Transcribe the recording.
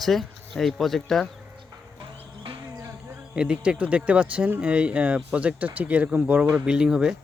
এই প্রজেক্টটা এদিকটা একটু দেখতে পাচ্ছেন, এই প্রজেক্টটা ঠিক এরকম বড় বড় বিল্ডিং হবে।